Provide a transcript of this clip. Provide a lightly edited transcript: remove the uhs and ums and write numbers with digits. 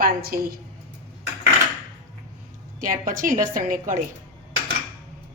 પાન છે એ. ત્યાર પછી લસણની કળી.